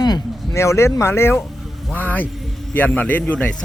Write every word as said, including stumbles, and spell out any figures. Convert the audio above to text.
แนวเล่นมาแล้ววายเปลี่ยนมาเล่นอยู่ใน